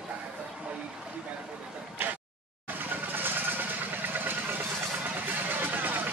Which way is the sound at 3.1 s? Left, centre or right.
Right.